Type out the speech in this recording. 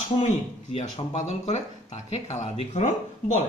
সময়ে ক্রিয়া সম্পাদন করে তাকে কালাধিকরণ বলে।